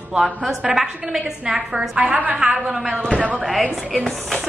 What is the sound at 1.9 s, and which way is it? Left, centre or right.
Speech, right.